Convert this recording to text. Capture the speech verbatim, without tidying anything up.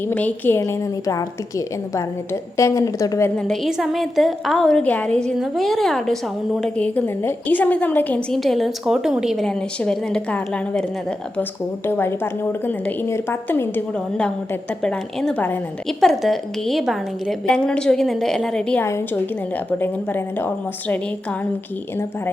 Make ചെയ്യണേന്ന് നീ പ്രാർത്ഥിക്ക് എന്ന് പറഞ്ഞിട്ട് ഡെങ്കന്റെ അടുത്തോട്ട് വരുന്നുണ്ട്. ഈ സമയത്ത് ആ ഒരു ഗ്യാരേജിൽ നിന്ന് വേറെ ആരുടെ സൗണ്ടും കൂടെ കേൾക്കുന്നുണ്ട്. ഈ സമയത്ത് നമ്മുടെ കെൻസിയും ടൈലറും സ്കോട്ടും കൂടി ഇവരെ അന്വേഷിച്ച് വരുന്നുണ്ട്. കാറിലാണ് വരുന്നത്. അപ്പോൾ സ്കോട്ട് വഴി പറഞ്ഞു കൊടുക്കുന്നുണ്ട്, ഇനി ഒരു പത്ത് മിനിറ്റും കൂടെ ഉണ്ട് അങ്ങോട്ട് എത്തപ്പെടാൻ എന്ന് പറയുന്നുണ്ട്. ഇപ്പുറത്ത് ഗേബ് ആണെങ്കിൽ ഡെങ്കനോട് ചോദിക്കുന്നുണ്ട്, എല്ലാം റെഡി ആയോ എന്ന് ചോദിക്കുന്നുണ്ട്. അപ്പോൾ ഡെങ്കൻ പറയുന്നുണ്ട് ഓൾമോസ്റ്റ് റെഡി ആയി കാണും കീ എന്ന് പറയുന്നുണ്ട്.